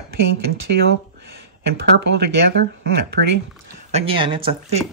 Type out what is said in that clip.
Pink and teal and purple together. Isn't that pretty? Again, it's a thick